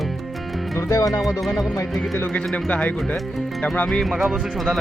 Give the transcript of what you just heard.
दुर्दैवानं आम्हा दोघांना पण माहिती नाही की ते लोकेशन नेमकं आहे कुठं, त्यामुळे आम्ही मगापासून शोधायला.